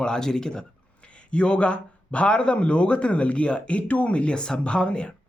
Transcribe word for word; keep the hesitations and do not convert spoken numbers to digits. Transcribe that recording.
ആചരിക്കുന്നത്. യോഗ ഭാരതം ലോകത്തിന് നൽകിയ ഏറ്റവും വലിയ സംഭാവനയാണ്.